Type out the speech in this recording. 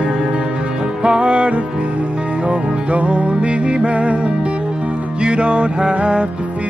A part of me, oh lonely man, you don't have to feel.